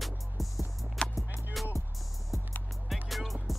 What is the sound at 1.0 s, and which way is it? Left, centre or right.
Music, centre.